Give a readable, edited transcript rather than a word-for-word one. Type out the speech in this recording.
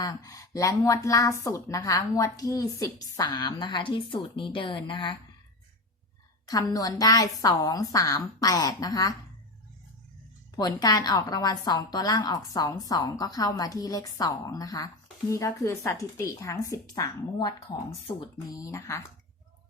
และงวดล่าสุดนะคะ งวดที่ 13 นะคะ ที่สูตรนี้เดินนะคะ คำนวณได้ 2 3 8 นะคะ ผลการออกรางวัล 2 ตัวล่างออก 2 2 ก็เข้ามาที่เลข 2 นะคะ นี่ก็คือสถิติทั้ง 13 งวดของสูตรนี้นะคะ